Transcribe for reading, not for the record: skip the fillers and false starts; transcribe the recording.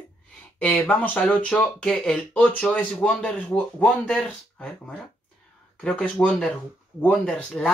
Vamos al 8, que el 8 es Wonders, a ver, ¿cómo era? Creo que es Wonders.